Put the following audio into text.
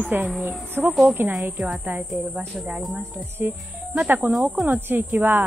生にすごく大きな影響を与えている場所でありましたし、またこの奥の地域は。